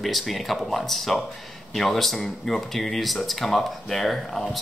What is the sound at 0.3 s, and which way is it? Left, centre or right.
Speech, centre.